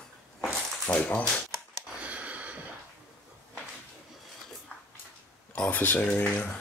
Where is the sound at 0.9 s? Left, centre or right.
Centre.